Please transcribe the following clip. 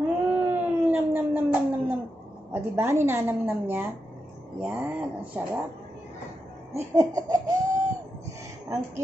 Nam, nam, nam, nam, nam, nam. O, di ba? Ninanamnam niya. Yan, ang sarap. Ang cute.